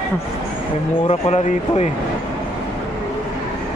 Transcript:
May mura pala dito eh.